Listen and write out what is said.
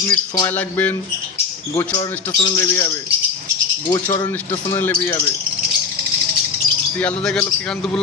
Minute সময় লাগবেন, গোচরণ স্টেশনে নেমে যাবে, গোচরণ স্টেশনে নেমে যাবে। শিয়ালদা থেকে লক্ষ্মীকান্তপুর।